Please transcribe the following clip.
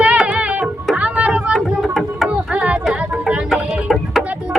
আমার বন্ধু মহা জাদু জানে, জাদু।